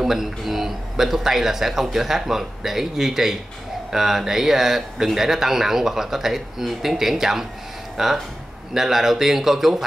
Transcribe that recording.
Mình bên thuốc tây là sẽ không chữa hết mà để duy trì, để đừng để nó tăng nặng hoặc là có thể tiến triển chậm. Đó. Nên là đầu tiên cô chú phải.